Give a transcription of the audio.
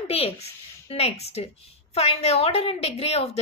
Dx. Next, find the order and degree of the